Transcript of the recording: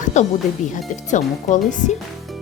Хто буде бігати в цьому колесі?